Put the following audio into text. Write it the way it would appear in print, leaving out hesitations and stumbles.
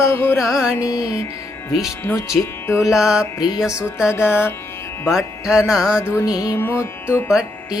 బహురాణి విష్ణు చిత్తులా ప్రియసుతగా భట్టనాథుని ముద్దు పట్టి.